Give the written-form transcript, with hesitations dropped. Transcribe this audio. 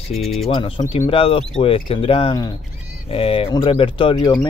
Si, bueno, son timbrados, pues tendrán un repertorio.